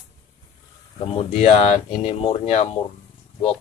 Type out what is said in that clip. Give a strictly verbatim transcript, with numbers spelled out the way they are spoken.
Kemudian ini murnya mur dua.